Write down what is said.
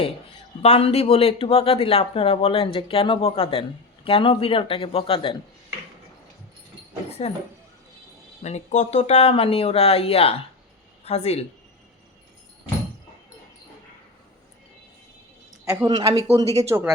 বান্দি বলে একটু বকা দিলে আপনারা বলেন যে কেন বকা দেন, কেন বিড়ালটাকে বকা দেন। দেখছেন মানে কতটা মানে ওরা ফাজিল। এখন আমি কোন দিকে চোখ রাখবো?